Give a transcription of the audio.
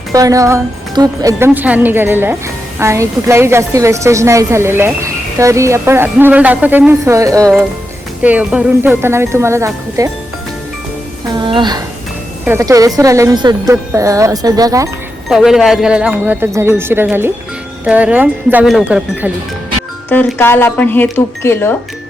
पण तूप एकदम छान निघालेलं आहे आणि कुठलाही जास्ती वेस्टेज नाही झालेलं आहे. तरी आपण तुम्हाला दाखवते मी, ते भरून ठेवताना मी तुम्हाला दाखवते. तर आता टेरेसवर आले मी सध्या. सध्या काय टॉवेल वाळत घालायला, आंघोळ आताच झाली, उशिरा झाली, तर जावे लवकर आपण खाली. तर काल आपण हे तूप केलं.